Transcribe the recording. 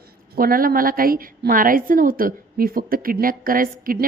कोणाला मला काही मारायचं नव्हतं. मी फक्त किडनॅप.